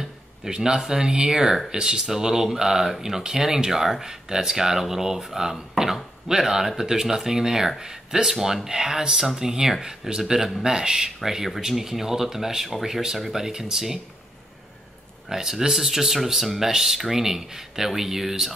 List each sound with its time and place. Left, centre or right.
0.5 s speech: centre
15.2 s speech: centre